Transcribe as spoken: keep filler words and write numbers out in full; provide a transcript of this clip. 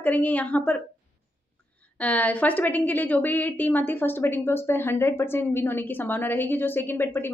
करेंगे यहाँ पर फर्स्ट बैटिंग के लिए जो भी टीम आती है फर्स्ट बैटिंग पे उस पर hundred percent win होने की संभावना रहेगी। जो सेकंड बैट पर टीम।